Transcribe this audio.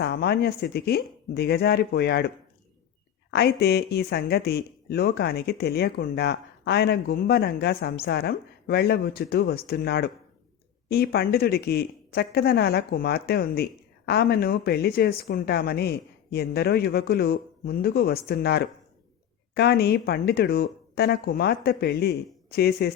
సామాన్య స్థితికి దిగజారిపోయాడు. అయితే ఈ సంగతి లోకానికి తెలియకుండా ఆయన గుంభనంగా సంసారం వెళ్ళబుచ్చుతూ వస్తున్నాడు. ఈ పండితుడికి చక్కదనాల కుమార్తె ఉంది. ఆమెను పెళ్లి చేసుకుంటామని ఎందరో యువకులు ముందుకు వస్తున్నారు. కానీ పండితుడు తన కుమార్తె పెళ్లి చేసే